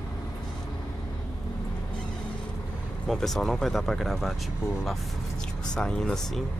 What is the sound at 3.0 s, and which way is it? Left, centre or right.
Speech, centre.